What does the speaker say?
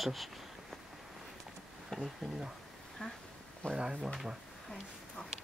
อันนี้นี่เหรอ ฮะ ไม่ได้มา ใครอ๋อ